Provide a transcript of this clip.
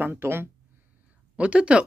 Фантом. Вот это.